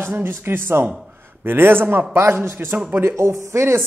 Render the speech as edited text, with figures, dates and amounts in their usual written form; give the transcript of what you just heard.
De inscrição, beleza? Uma página de inscrição para poder oferecer.